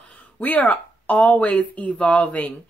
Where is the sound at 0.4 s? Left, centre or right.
Left.